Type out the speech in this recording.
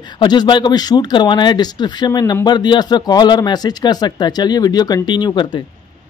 और जिस भाई को भी शूट करवाना है, डिस्क्रिप्शन में नंबर दिया, उस पर कॉल और मैसेज कर सकता है। चलिए वीडियो कंटिन्यू करते।